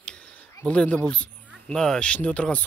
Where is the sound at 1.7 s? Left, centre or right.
Centre.